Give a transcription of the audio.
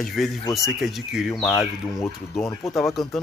Às vezes você que adquiriu uma ave de um outro dono, pô, tava cantando.